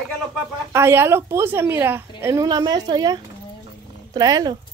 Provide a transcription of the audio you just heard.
Allá los puse, mira, en una mesa allá. Tráelo.